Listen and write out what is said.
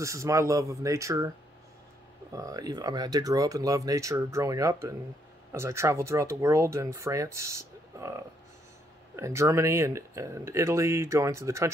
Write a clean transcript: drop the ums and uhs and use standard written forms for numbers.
This is my love of nature. I mean, I did grow up and love nature growing up, and as I traveled throughout the world in France and Germany and Italy, going through the